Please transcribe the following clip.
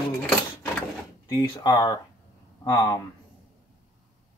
Loose. These are